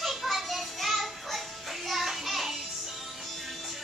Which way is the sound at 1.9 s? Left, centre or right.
Centre.